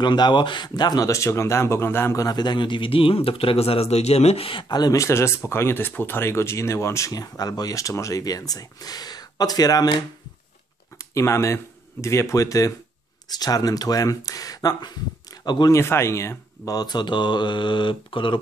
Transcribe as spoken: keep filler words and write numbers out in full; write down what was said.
Wyglądało. Dawno dość oglądałem, bo oglądałem go na wydaniu D V D, do którego zaraz dojdziemy, ale myślę, że spokojnie to jest półtorej godziny łącznie, albo jeszcze może i więcej. Otwieramy i mamy dwie płyty z czarnym tłem. No, ogólnie fajnie, bo co do y, koloru.